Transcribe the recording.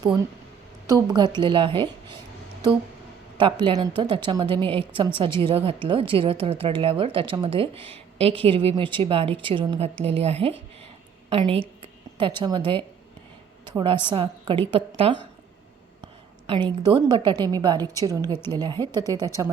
Spoon तूप घातलेलं आहे. तूप तापल्यानंतर त्याच्यामध्ये मी 1 चमचा जिरं घातलं. जिरं तडतडल्यावर त्याच्यामध्ये एक हिरवी मिरची बारीक चिरून घातलेली आहे आणि त्याच्यामध्ये थोडासा कढीपत्ता आणि 2 बटाटे मी बारीक चिरून घेतलेले आहेत, तर ते त्याच्यामध्ये.